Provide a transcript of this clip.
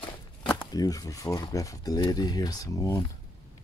Beautiful photograph of the lady here, Simone.